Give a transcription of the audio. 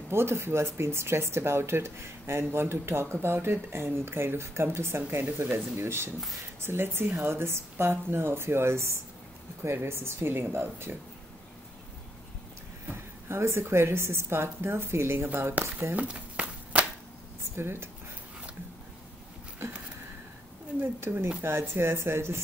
Both of you have been stressed about it and want to talk about it and kind of come to some kind of a resolution. So let's see how this partner of yours, Aquarius, is feeling about you. How is Aquarius's partner feeling about them? Spirit. I met too many cards here, so I just